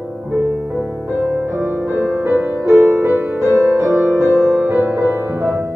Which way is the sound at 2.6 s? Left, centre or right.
Right.